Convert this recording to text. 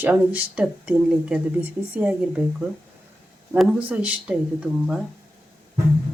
ಅವನಿಗೆ ಇಷ್ಟ ತಿನ್ನಲಿಕ್ಕೆ, ಅದು ಬಿಸಿ ಬಿಸಿಯಾಗಿರಬೇಕು. ನನಗೂ ಸಹ ಇಷ್ಟ ಇದು ತುಂಬ.